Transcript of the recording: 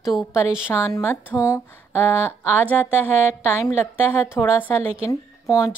तो परेशान मत हो, आ जाता है, टाइम लगता है थोड़ा सा, लेकिन पहुंच।